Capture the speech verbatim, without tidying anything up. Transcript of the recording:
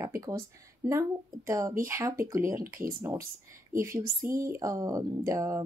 Because now the we have peculiar case notes. If you see um, the